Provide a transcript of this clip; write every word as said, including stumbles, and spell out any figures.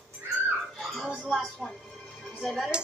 That was the last one. Was I better?